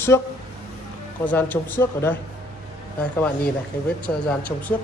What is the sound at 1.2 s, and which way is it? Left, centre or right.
Speech, centre.